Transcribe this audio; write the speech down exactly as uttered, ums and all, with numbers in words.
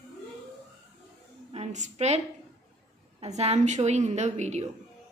And spread as I am showing in the video.